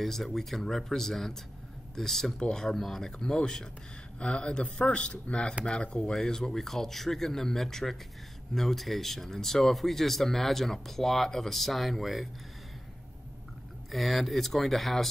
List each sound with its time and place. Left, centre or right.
0.0 s speech: centre; by 6.1 s left
6.1 s speech: centre
13.9 s speech: centre